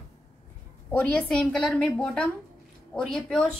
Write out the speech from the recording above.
और ये same colour में बॉटम और ये प्योर।